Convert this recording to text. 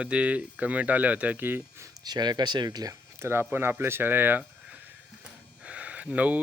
मध्ये कमेंट आल्या होत्या की शेळ्या कशा विकल्या, तर आपण आपल्या शेळ्या या 9.